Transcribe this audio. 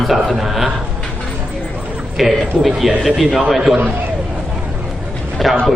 ศาสนา แขกผู้มีเกียรติและพี่น้องประชาชน ชาวอำเภอ